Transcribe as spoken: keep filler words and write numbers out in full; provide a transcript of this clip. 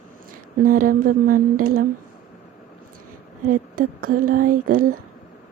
நரம்பு மண்டலம், இரத்த குழாய்கள்.